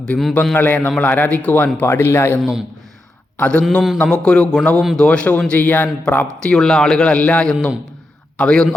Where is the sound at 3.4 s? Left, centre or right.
Left.